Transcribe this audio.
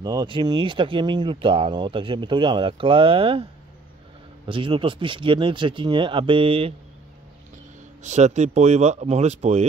No, čím níž, tak je méně dutá, no, takže my to uděláme takhle. Říznu to spíš k jedné třetině, aby se ty pojiva mohly spojit.